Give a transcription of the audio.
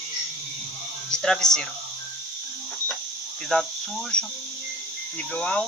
De travesseiro. Pisado sujo, nível alto.